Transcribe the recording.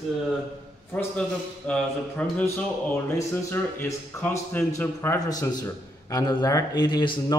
First, the Prempresso or lead sensor is constant pressure sensor, and that it is no